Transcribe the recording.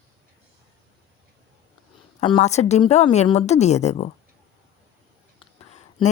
আর মাছের ডিমটাও আমি এর মধ্যে দিয়ে দেব।